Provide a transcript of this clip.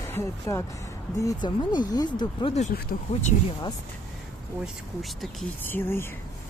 Так, дивіться, в мене є до продажу, хто хоче, ряст. Ось кущ такий цілий.